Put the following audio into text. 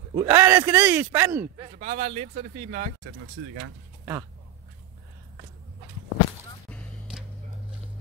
Ja, det skal ned i spanden. Hvis det bare var lidt, så er det fint nok. Sæt noget tid i gang. Ja.